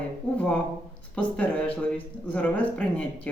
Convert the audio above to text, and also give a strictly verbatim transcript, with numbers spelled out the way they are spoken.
Увагу, спостережливість, зорове сприйняття.